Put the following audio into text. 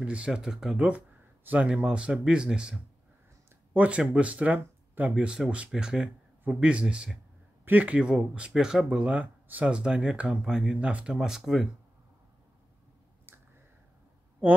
80-х годов занимался бизнесом. Очень быстро добился успеха в бизнесе. Пик его успеха было создание компании «Нафта Москвы».